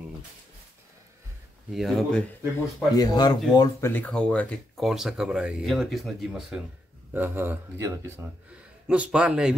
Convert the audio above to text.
यहाँ पे ये हर वॉल पे लिखा हुआ है कि कौन सा कमरा है ये। Где написано Дима сын? Ага. Где написано? Ну, спальня.